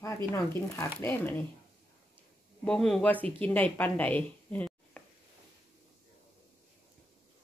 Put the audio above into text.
พาพี่น้องกินผักเด้มื้อนี้ บ่ฮู้ว่าสิกินได้ปานใด